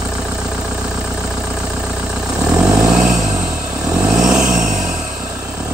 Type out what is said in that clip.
(no speech)